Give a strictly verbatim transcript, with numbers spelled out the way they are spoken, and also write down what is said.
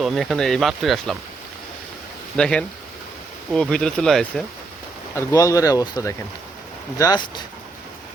আমি এখানে এই মাত্রই আসলাম। দেখেন ও ভিতরে চলে আসছে। আর গোয়ালঘরের অবস্থা দেখেন, জাস্ট।